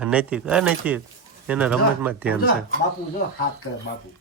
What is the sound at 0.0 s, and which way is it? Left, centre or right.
Speech, centre.